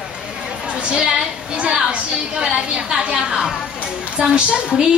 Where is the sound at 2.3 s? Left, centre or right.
Centre.